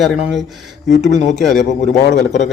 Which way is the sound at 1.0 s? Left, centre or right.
Left.